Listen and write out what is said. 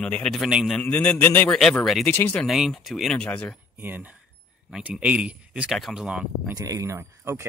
They had a different name than they were Eveready. They changed their name to Energizer in 1980. This guy comes along, 1989. Okay.